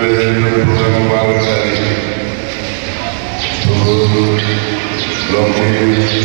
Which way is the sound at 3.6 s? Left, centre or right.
Left.